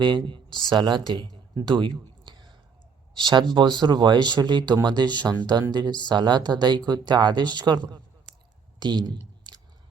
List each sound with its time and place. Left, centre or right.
0.0 s speech: right
1.5 s a sound: right
3.2 s speech: right
8.8 s clicking: right